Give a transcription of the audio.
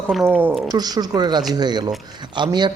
তখন ও সুরসুর করে রাজি হয়ে গেল। আমি আর।